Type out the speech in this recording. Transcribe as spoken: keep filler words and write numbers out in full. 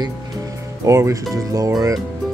Or we should just lower it.